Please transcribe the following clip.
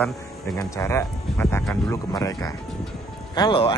Dengan cara katakan dulu ke mereka. Kalau